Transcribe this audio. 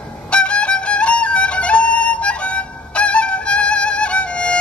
(no speech)